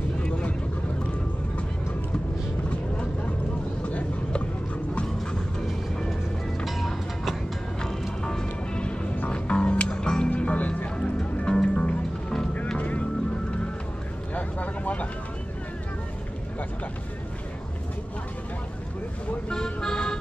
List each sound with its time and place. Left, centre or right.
0.2 s vehicle: left
2.7 s vehicle: left
6.6 s music: centre
8.2 s music: centre
10.3 s music: left
11.0 s music: left
12.7 s music: left
14.3 s vehicle: left
19.5 s vehicle: centre